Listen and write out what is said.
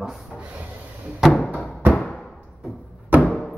ます。